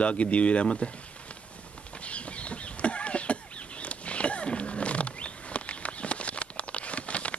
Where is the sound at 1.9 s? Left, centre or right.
Left.